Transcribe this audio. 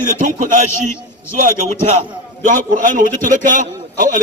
Da tunkuɗa shi zuwa ga wuta. Don haka Qur'ani hujjatu laka aw.